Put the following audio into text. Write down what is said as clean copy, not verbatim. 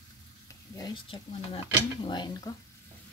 Guys, check muna natin. Hiwain ko.